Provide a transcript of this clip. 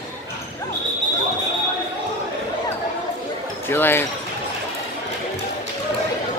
Jillian.